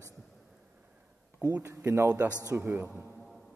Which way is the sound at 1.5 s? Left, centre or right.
Right.